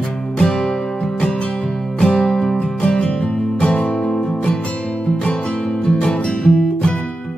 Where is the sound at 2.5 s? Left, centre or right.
Left.